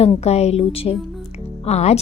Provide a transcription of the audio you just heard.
ઢંકાયેલું છે. આ જ.